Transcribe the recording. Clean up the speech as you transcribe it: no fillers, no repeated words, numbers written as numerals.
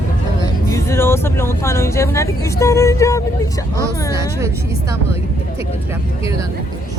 Evet. 100 lira olsa bile 10 tane oyuncağa binerdik. 3 tane oyuncağa bindik. Olsun yani, şöyle düşün, İstanbul'a gittik. Tekne turu yaptık. Geri döndük.